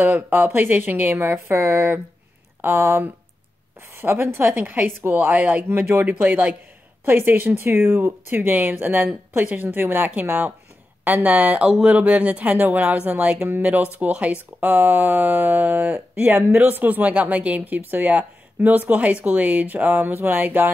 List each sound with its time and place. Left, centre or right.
0.0 s speech: right